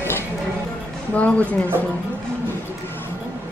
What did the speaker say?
뭐하고 지냈어요?